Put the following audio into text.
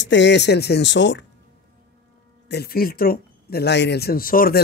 Este es el sensor del filtro del aire, el sensor del